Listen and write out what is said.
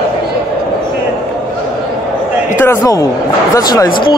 I teraz znowu, zaczynaj z W.